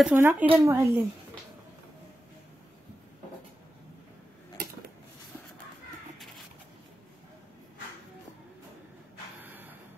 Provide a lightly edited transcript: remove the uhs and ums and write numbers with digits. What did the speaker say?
إلى المعلم.